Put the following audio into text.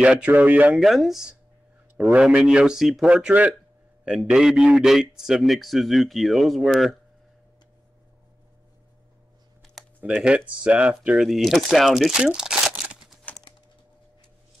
Pietro Young Guns, Roman Josi portrait, and debut dates of Nick Suzuki. Those were the hits after the sound issue.